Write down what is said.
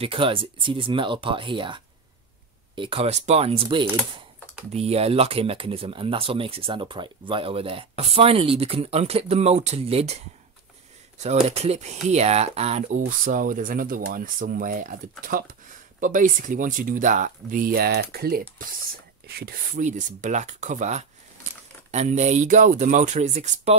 Because, see this metal part here? It corresponds with the locking mechanism, and that's what makes it stand upright, right over there. Finally, we can unclip the motor lid. So the clip here, and also there's another one somewhere at the top. But basically, once you do that, the clips should free this black cover. And there you go, the motor is exposed.